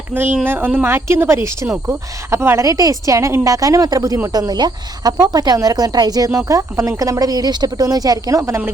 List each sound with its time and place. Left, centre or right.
0.1 s a woman's voice: right
2.6 s speech: right